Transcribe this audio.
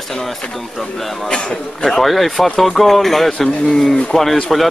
Questo non è stato un problema. Ecco, hai fatto il gol, adesso qua negli spogliatoi.